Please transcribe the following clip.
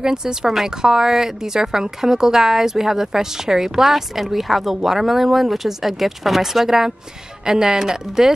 Fragrances for my car. These are from Chemical Guys. We have the Fresh Cherry Blast and we have the watermelon one, which is a gift from my suegra. And then this